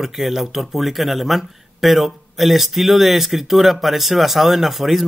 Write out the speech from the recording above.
Porque el autor publica en alemán, pero el estilo de escritura parece basado en aforismos.